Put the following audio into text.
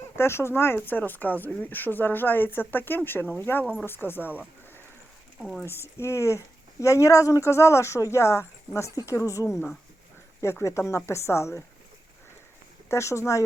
Те, що знаю, це розказую. Що заражається таким чином, я вам розказала. Ось. І я ні разу не казала, що я настільки розумна, як ви там написали. Те, що знаю.